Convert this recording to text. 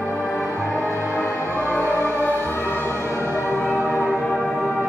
(no speech)